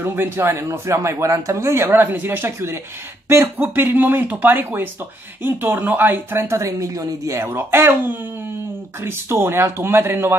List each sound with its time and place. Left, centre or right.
0.0 s speech: right